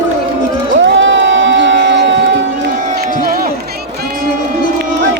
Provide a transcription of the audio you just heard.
알지 못한 채 이재명 대통령을 제대로 바치려는 모든.